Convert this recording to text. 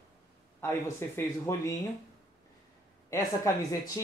Aí você fez o rolinho. Essa camisetinha.